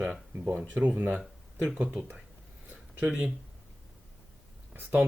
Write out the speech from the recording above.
Bądź równe tylko tutaj. Czyli stąd.